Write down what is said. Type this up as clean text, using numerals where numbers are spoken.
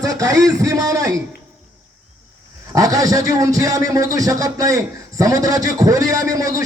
काही सीमा नाही. आकाशाची उंची आम्ही मोजू शकत नाही, समुद्राची खोली आम्ही मोजू.